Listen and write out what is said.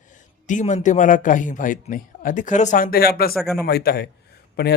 ती म्हणते मला काही माहीत नाही. आणि ती खरं सांगते हे आपल्या सगळ्यांना माहीत आहे. पण या.